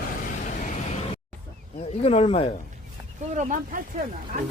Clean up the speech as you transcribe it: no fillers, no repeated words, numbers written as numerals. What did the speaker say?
이건 얼마예요? 그거로 18,000원.